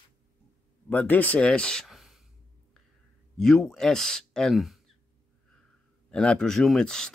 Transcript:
But this says USN, and I presume it's